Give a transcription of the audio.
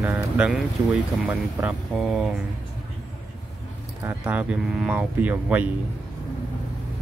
ណាដឹងជួយ comment ប្រាប់ផងថាតើវាមកពីអ្វី?